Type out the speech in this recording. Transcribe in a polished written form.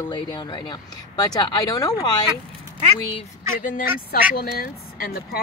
Lay down right now. But I don't know why. We've given them supplements and the proper